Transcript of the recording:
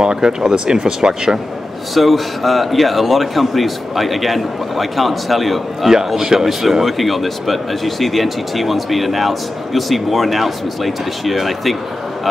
Market or this infrastructure? So, yeah, a lot of companies, I can't tell you all the companies that are working on this, but as you see, the NTT one's been announced. You'll see more announcements later this year, and I think